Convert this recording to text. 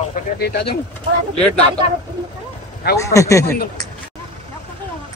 Late ना आता।